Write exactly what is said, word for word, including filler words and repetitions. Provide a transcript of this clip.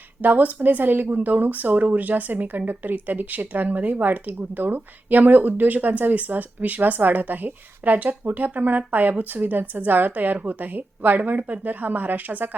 दावोसमध्ये झालेली गुंतवणूक, सौर ऊर्जा, सेमीकंडक्टर इत्यादी क्षेत्रांमध्ये वाढती गुंतवणूक यामुळे उद्योजकांचा विश्वास विश्वास वाढत आहे. राज्यात मोठ्या प्रमाणात पायाभूत सुविधांचं जाळं तयार होत आहे. वाढवण बंदर हा महाराष्ट्राचा.